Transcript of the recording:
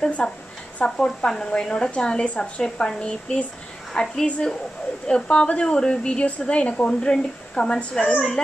Support பண்ணுங்க. என்னோட சேனலை சப்ஸ்கிரைப் பண்ணி please. At least எப்பாவது ஒரு வீடியோஸில் தான் எனக்கு ஒன்று ரெண்டு கமெண்ட்ஸ் வரும். இல்லை.